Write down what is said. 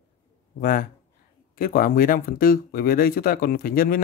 Và kết quả 15 phần 4, bởi vì đây chúng ta còn phải nhân với.